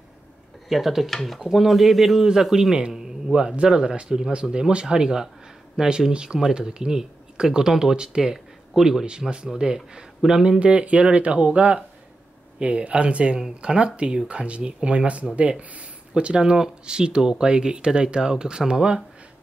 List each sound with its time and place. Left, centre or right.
0.7 s speech: centre
10.6 s speech: right